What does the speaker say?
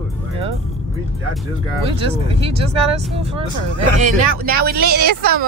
Like, I just got out of school. He just got out of school for real. And now we lit this summer.